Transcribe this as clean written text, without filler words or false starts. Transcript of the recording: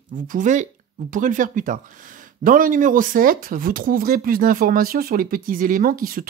Vous pourrez le faire plus tard. Dans le numéro 7, vous trouverez plus d'informations sur les petits éléments qui se